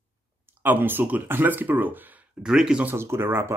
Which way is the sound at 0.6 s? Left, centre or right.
Right.